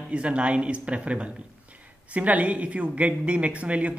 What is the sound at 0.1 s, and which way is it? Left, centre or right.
Speech, right.